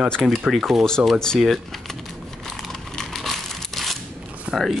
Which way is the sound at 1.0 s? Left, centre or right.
Right.